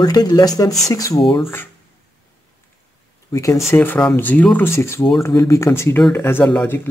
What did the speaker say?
Voltage less than 6 volt, we can say from 0 to 6 volt, will be considered as a logic